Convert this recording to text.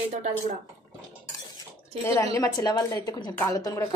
అది కూడా లేదండి, మా చెల్ల వాళ్ళు అయితే కొంచెం కాళ్ళతో కూడా.